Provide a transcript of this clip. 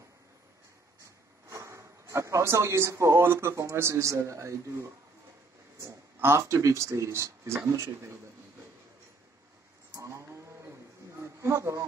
I promise I'll use it for all the performances that I do after Beep Stage, because I'm not sure if they'll let me go. 아, 편하다.